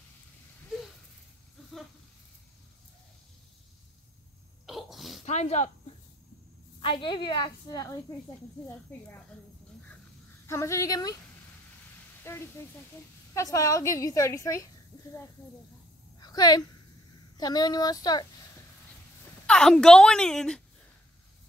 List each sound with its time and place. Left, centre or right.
4.6 s sneeze: centre
5.2 s snake: left
6.8 s a woman's voice: left
10.4 s a woman's voice: centre
12.2 s a woman's voice: centre
16.2 s a sound: centre
17.4 s a woman's voice: centre
19.4 s speech: centre